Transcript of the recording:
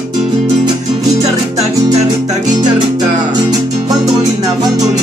Guitarrita, guitarrita, guitarrita, bandolina, bandolina.